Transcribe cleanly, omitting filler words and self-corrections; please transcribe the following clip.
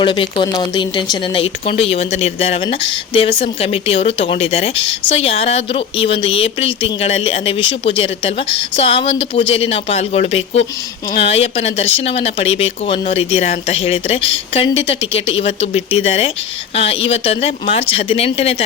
ಬೇಕು ಅನ್ನೋ ಒಂದು ಇಂಟೆನ್ಷನನ್ನು ಇಟ್ಕೊಂಡು ಈ ಒಂದು ನಿರ್ಧಾರವನ್ನು ದೇವಸ್ಥಾನ ಕಮಿಟಿಯವರು ತಗೊಂಡಿದ್ದಾರೆ. ಸೊ ಯಾರಾದರೂ ಈ ಒಂದು ಏಪ್ರಿಲ್ ತಿಂಗಳಲ್ಲಿ, ಅಂದರೆ ವಿಷು ಪೂಜೆ ಇರುತ್ತಲ್ವ, ಸೊ ಆ ಒಂದು ಪೂಜೆಯಲ್ಲಿ ನಾವು ಪಾಲ್ಗೊಳ್ಬೇಕು, ಅಯ್ಯಪ್ಪನ ದರ್ಶನವನ್ನು ಪಡಿಬೇಕು ಅನ್ನೋರು ಇದ್ದೀರಾ ಅಂತ ಹೇಳಿದರೆ ಖಂಡಿತ ಟಿಕೆಟ್ ಇವತ್ತು ಬಿಟ್ಟಿದ್ದಾರೆ. ಇವತ್ತಂದರೆ ಮಾರ್ಚ್ 18ನೇ.